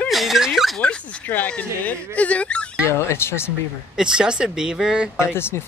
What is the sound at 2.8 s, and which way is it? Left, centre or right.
Speech, left.